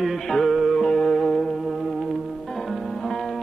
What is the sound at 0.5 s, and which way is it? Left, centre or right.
Music, centre.